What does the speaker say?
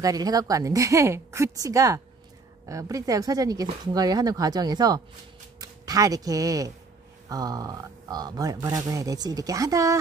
분갈이를 해갖고 왔는데 구치가 프리타역 사장님께서 분갈이를 하는 과정에서 다 이렇게 뭐라고 해야 되지? 이렇게 하나.